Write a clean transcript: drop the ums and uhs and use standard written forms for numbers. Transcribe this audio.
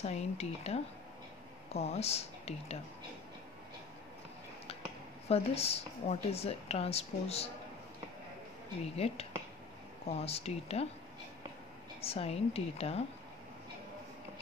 Sin theta cos theta. For this, what is the transpose? We get cos theta sin theta.